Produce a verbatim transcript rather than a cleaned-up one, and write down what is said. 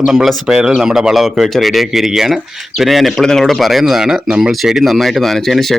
നമ്മളെ സ്പ്രേയറിൽ നമ്മുടെ വളമൊക്കെ വെച്ച് റെഡിയാക്കിയിരിക്കുകയാണ്. പിന്നെ ഞാൻ എപ്പോഴും നിങ്ങളോട് പറയുന്നതാണ്, നമ്മൾ ചെടി നന്നായിട്ട് നനച്ചതിന് ശേഷം.